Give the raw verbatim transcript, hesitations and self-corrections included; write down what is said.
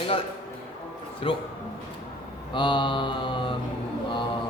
생각 들어. 음, 아.